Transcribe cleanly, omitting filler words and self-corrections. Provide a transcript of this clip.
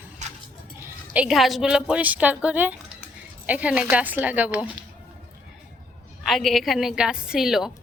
এই ঘাসগুলো পরিষ্কার করে এখানে গাছ লাগাবো। আগে এখানে গাছ ছিল।